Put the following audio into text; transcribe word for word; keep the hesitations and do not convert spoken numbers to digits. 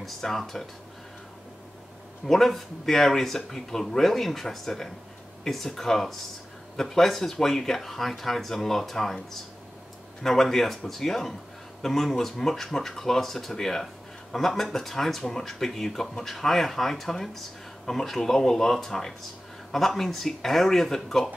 Started. One of the areas that people are really interested in is the coast, the places where you get high tides and low tides. Now, when the Earth was young, the moon was much, much closer to the Earth, and that meant the tides were much bigger. You got much higher high tides and much lower low tides. And that means the area that got